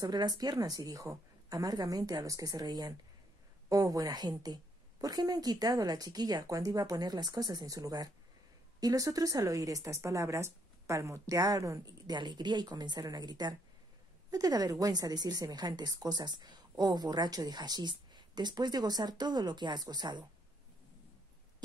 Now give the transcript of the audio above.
Sobre las piernas y dijo amargamente a los que se reían: «Oh, buena gente, ¿por qué me han quitado la chiquilla cuando iba a poner las cosas en su lugar?». Y los otros, al oír estas palabras, palmotearon de alegría y comenzaron a gritar: «¿No te da vergüenza decir semejantes cosas, oh borracho de hachís, después de gozar todo lo que has gozado?».